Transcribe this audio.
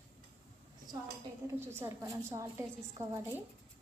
Salt అయితే రుచి సరిపడా సాల్ట్ వేసేసుకోవాలి.